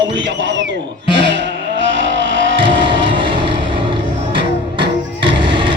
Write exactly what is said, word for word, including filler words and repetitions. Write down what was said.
ಉಳಿಯಬಾರದು.